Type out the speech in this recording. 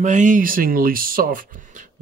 Amazingly soft.